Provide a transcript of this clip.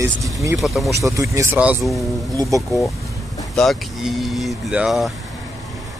С детьми, потому что тут не сразу глубоко, так и для